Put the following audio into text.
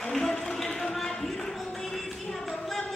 And once again, for my beautiful ladies, we have the lovely